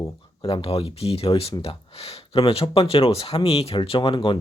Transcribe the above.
그 다음 더하기 b 되어 있습니다. 그러면 첫 번째로 3이 결정하는 건